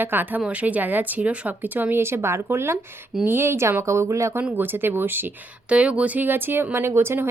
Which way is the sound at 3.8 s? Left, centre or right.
Right.